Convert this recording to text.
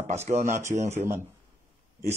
Parce qu'on a tué un Freeman.